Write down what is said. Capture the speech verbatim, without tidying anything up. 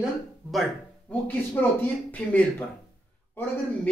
बड वो किस पर होती है? फीमेल पर। और अगर।